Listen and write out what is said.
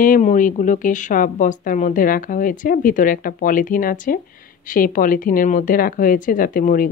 মুড়িগুলোকে সব বস্তার মধ্যে রাখা হয়েছে, ভিতরে একটা পলিথিন আছে, সেই পলিথিনের মধ্যে রাখা হয়েছে যাতে মুড়ি।